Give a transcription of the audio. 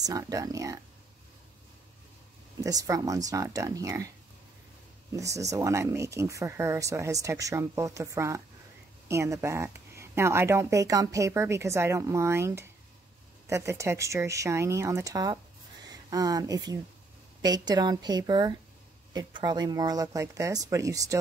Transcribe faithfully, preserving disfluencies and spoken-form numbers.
Not done yet. This front one's not done here. This is the one I'm making for her, so it has texture on both the front and the back. Now, I don't bake on paper because I don't mind that the texture is shiny on the top. Um, if you baked it on paper, it'd probably more look like this, but you still